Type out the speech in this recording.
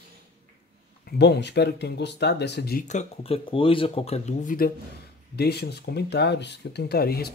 Bom, espero que tenham gostado dessa dica. Qualquer coisa, qualquer dúvida, deixe nos comentários que eu tentarei responder.